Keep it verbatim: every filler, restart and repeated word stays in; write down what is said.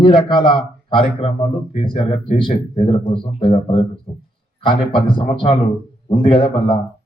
రకాల కార్యక్రమాలు కేసీఆర్ గారు చేసేది పేదల కోసం, పేద ప్రజల కోసం. కానీ పది సంవత్సరాలు ఉంది కదా మళ్ళా.